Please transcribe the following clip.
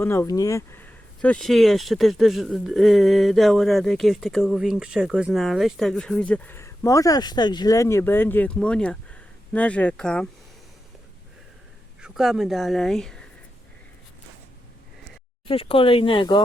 Ponownie. Coś się jeszcze też dało radę jakiegoś takiego większego znaleźć. Także widzę, może aż tak źle nie będzie, jak Monia narzeka. Szukamy dalej. Coś kolejnego.